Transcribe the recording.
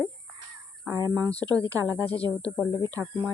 আর মাংসটা ওদিকে আলাদা আছে, যেহেতু পল্লবীর ঠাকুমার।